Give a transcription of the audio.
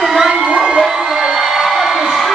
Nine world.